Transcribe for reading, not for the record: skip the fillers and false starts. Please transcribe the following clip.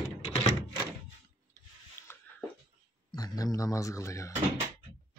Annem namaz kılıyor.